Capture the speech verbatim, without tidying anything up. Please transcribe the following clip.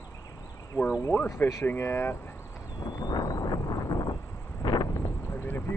Where we're fishing at, I mean, if you